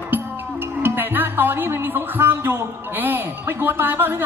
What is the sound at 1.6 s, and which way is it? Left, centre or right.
Speech, right.